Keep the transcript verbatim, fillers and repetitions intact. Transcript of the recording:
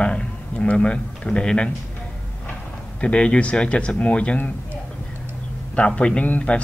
បាទយើងមើលមើល today ហ្នឹង today user ចិតសិបមួយអញ្ចឹង traffic ហ្នឹង។